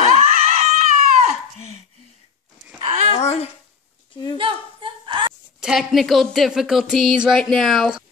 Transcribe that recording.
1, 2. No. Technical difficulties right now.